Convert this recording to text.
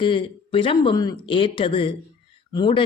பிரம்பும் ஏற்றது. மூட.